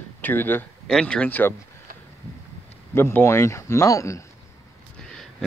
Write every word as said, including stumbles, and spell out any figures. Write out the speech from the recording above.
To the entrance of the Boyne Mountain.